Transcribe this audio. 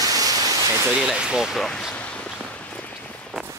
And it's already like 4 o'clock.